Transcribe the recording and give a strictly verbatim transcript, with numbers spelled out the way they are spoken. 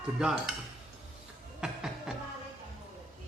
สุดยอด